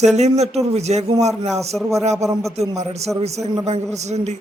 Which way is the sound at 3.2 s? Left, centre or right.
Right.